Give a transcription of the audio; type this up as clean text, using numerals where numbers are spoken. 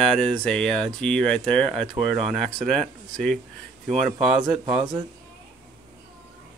That is a G right there. I tore it on accident. See, if you want to pause it, pause it.